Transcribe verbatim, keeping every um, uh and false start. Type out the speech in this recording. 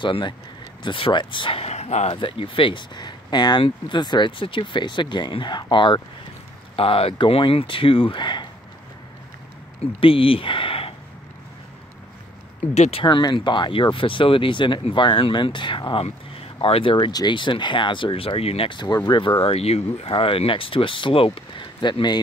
On the, the threats uh, that you face. And the threats that you face, again, are uh, going to be determined by your facilities and environment. Um, are there adjacent hazards? Are you next to a river? Are you uh, next to a slope that may